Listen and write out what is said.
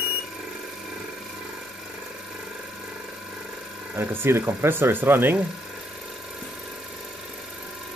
And you can see the compressor is running.